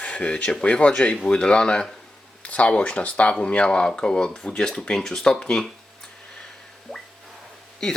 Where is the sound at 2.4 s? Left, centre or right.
Left; by 5.7 s centre.